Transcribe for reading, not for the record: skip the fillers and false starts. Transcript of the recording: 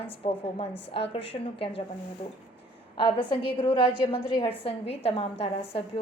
Performance આકર્ષણનું કેન્દ્ર બન્યું હતું. આ પ્રસંગે ગૃહ રાજ્યમંત્રી હર્ષ સંઘવી, તમામ ધારાસભ્યો.